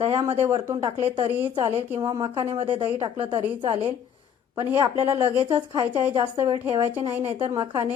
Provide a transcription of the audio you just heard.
दह्यामध्ये वरतून टाकले तरीही चालेल किंवा मखानेमध्ये दही टाकलं तरीही चालेल, पण हे आपल्याला लगेचच खायचे आहे, जास्त वेळ ठेवायचे नाही, नाहीतर मखाने.